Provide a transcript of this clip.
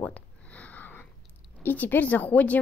Вот. И теперь заходим.